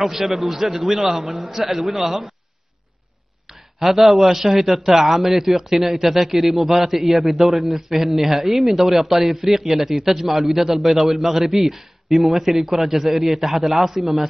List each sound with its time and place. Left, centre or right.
0.3 s a man's voice: centre
3.4 s a man's voice: centre